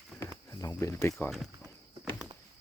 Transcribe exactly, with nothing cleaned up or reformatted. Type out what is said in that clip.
ลองเบนไปก่อน